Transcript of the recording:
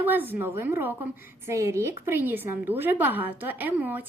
Вас з Новим роком! Цей рік приніс нам дуже багато емоцій.